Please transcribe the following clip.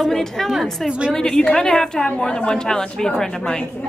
So many talents, they really do. You kind of have to have more than one talent to be a friend of mine.